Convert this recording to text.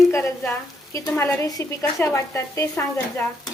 करत जा की तुम्हाला रेसिपी कशा वाटतात ते सांगत जा.